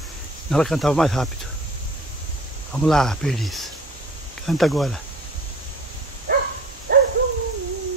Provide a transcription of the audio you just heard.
Senão ela cantava mais rápido. Vamos lá, Perdiz. Canta agora.